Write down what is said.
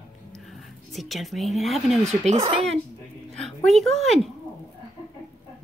See, Jennifer Avenue is your biggest fan. Where are you going?